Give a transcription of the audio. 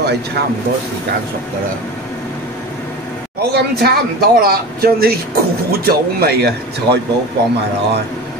都係差唔多時間熟㗎啦。好，咁差唔多啦，將啲古早味嘅菜脯放埋落去。